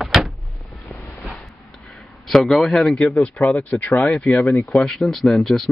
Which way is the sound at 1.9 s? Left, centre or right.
Centre.